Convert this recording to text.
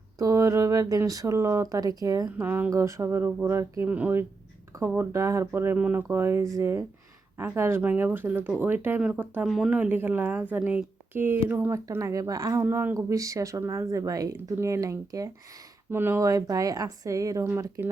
তো রবিবার দিন 16 তারিখে আঙ্গ সবের উপর আর কি ওই খবরটা আহার পরে মনে করে যে আকাশ ভেঙে পড়ছিল। তো ওই টাইমের কথা মনে হইলে খেলা জানি কি রকম একটা লাগে, বা এখনও আঙ্গ বিশ্বাসও না যে ভাই দুনিয়ায় নাইকে, মনে হয় ভাই আছে এরকম আর কি।